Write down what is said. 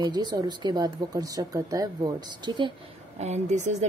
और उसके बाद वो कंस्ट्रक्ट करता है वर्ड्स, ठीक है। And this is the